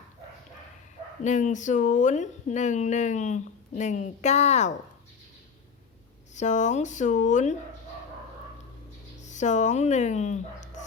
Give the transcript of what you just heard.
10 11 19 20 21.